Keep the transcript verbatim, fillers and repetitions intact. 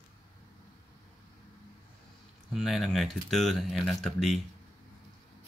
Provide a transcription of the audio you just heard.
Hôm nay là ngày thứ tư rồi, em đang tập đi.